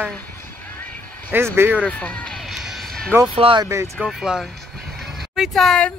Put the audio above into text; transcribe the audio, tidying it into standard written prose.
It's beautiful. Go fly, bitch. Go fly. Time.